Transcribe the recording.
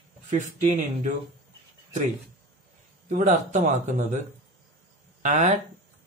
15 into 3. ഇവിടെ അർത്ഥമാക്കുന്നത് add.